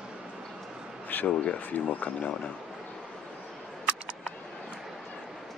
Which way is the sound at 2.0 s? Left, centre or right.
Left.